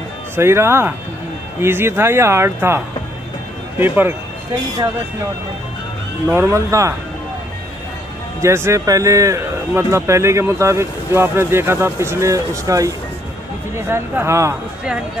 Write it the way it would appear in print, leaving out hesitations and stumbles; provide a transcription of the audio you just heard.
सही रहा? इजी था या हार्ड था पेपर? सही था, बस नॉर्मल। नॉर्मल था। जैसे पहले, मतलब पहले के मुताबिक जो आपने देखा था पिछले उसका, पिछले साल का? हाँ। उससे हल्का।